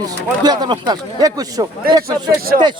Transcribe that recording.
2050, 2100, 2100, 2300।